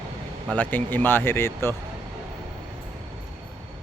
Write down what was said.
Malaking imahe rito.